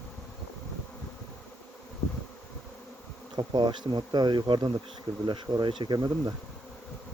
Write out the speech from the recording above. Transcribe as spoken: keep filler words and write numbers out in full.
Kapağı açtım, hatta yukarıdan da püskürdüler. Orayı çekemedim de.